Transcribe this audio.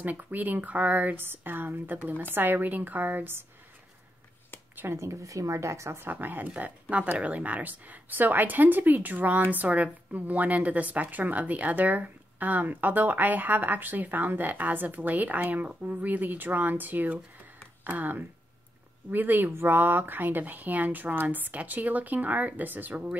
Reading cards, the Blue Messiah reading cards. I'm trying to think of a few more decks off the top of my head, but not that it really matters. So I tend to be drawn sort of one end of the spectrum of the other. Although I have actually found that as of late, I am really drawn to really raw, kind of hand-drawn, sketchy looking art. This is really